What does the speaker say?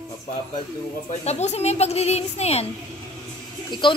Mapapalto ka pa niyan. Tapusin mo yung paglilinis na yan. Ikaw.